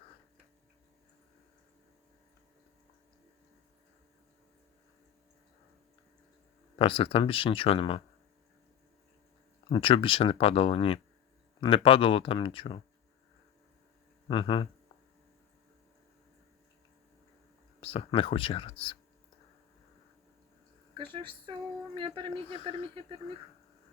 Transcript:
Персик, там більше нічого нема. Нічого більше не падало, ні. Не падало там нічого. Угу. Все, не хоче гратися. Кажи, все, я переміг, я переміг, я переміг.